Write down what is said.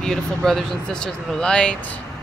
Beautiful brothers and sisters of the light.